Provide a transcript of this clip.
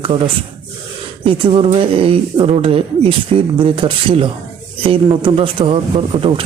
Record আছে। ইতিপূর্বে এই রোডে স্পিড ব্রেকার ছিল, এই নতুন রাস্তা হওয়ার পর ওটা উঠে।